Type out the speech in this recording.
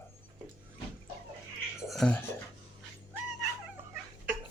Evet.